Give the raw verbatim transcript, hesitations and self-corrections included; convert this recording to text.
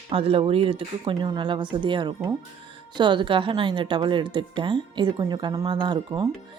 அதில் உரியறதுக்கு கொஞ்சம் நல்லா வசதியாக இருக்கும். ஸோ அதுக்காக நான் இந்த டவல் எடுத்துக்கிட்டேன். இது கொஞ்சம் கனமாக தான் இருக்கும்.